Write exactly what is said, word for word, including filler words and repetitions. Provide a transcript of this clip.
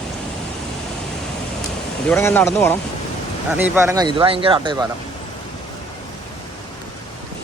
ഇതിവിടെ ഇങ്ങനെ നടന്നു പോകണം. ഞാൻ ഈ പാലം കഴിഞ്ഞു. ഇത് ഭയങ്കര ആട്ടോ ഈ പാലം.